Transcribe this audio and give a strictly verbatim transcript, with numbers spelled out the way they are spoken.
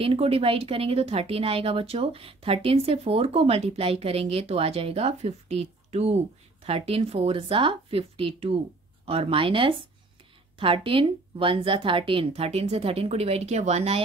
को डिवाइड करेंगे तो थर्टीन आएगा बच्चों। थर्टीन से फोर को मल्टीप्लाई करेंगे तो आ जाएगा fifty two, thirteen four ज़ा फिफ्टी टू और minus thirteen one ज़ा थर्टीन, थर्टीन से थर्टीन को डिवाइड किया वन आया।